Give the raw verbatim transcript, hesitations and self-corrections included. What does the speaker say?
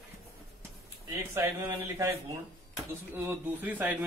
एक साइड में मैंने लिखा है गुण, दूसरी, दूसरी साइड में।